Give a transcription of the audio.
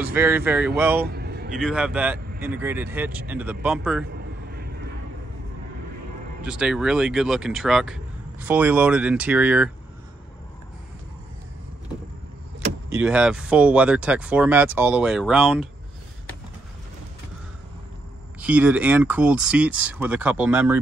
Very, very well. You do have that integrated hitch into the bumper. Just a really good looking truck. Fully loaded interior. You do have full WeatherTech floor mats all the way around. Heated and cooled seats with a couple memory